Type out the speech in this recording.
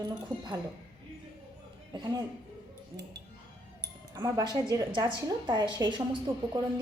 জন্য খুব ভালো। এখানে আমার বাসায় যা ছিল তাই সেই সমস্ত উপকরণ।